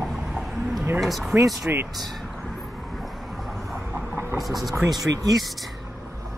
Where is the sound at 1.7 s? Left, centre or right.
Right.